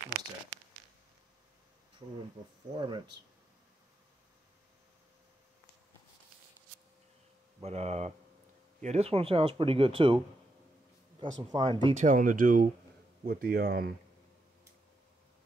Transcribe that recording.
What's that? Proven Performance. But yeah, this one sounds pretty good too. Got some fine detailing to do with the